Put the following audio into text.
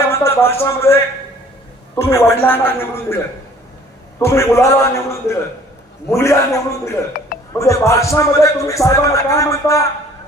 म्हणतात भाषणामध्ये, तुम्ही वडिलांना निवडून दिलं, तुम्ही मुलाला निवडून दिलं, मुलीला निवडून दिलं. म्हणजे भाषणामध्ये तुम्ही साहेबांना काय म्हणता?